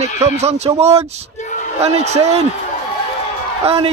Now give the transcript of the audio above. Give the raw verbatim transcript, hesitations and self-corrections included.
It comes on towards, and it's in. And